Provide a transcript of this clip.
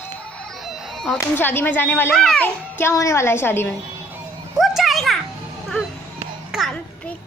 और तुम शादी में जाने वाले हो? वहाँ पे क्या होने वाला है शादी में? वो जाएगा। काम पे।